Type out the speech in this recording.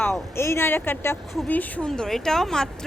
এই নায়রা কাটটা খুবই সুন্দর, এটাও মাত্র।